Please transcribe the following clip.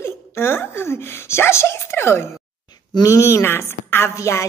Hã? Já achei estranho. Meninas, a viagem.